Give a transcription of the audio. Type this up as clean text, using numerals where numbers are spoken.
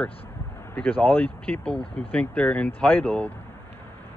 Because all these people who think they're entitled.